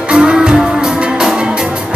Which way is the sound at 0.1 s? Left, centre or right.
Centre.